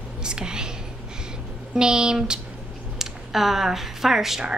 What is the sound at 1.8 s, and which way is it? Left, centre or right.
A woman's voice, centre.